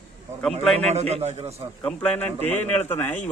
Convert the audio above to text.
ಕಂಪ್ಲೈನೆಂಟ್ ಏನ್ ಹೇಳ್ತಾನೆ?